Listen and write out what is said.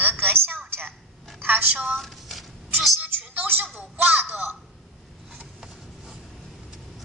咯笑着，他说：“ 这些全都是我画的。”